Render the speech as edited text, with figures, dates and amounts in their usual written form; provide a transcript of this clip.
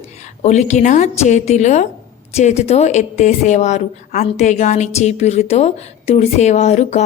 ఒలికిన చేతితో ఎత్తేసేవారు. అంతేగాని చీపురుతో తుడిసేవారు కాదు.